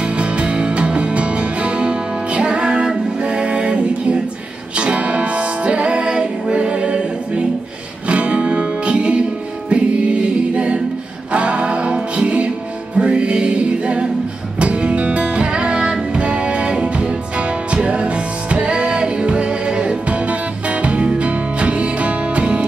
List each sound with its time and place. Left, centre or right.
0.0 s music: right